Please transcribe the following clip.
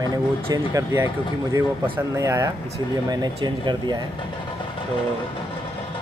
मैंने वो चेंज कर दिया है क्योंकि मुझे वो पसंद नहीं आया, इसीलिए मैंने चेंज कर दिया है। तो।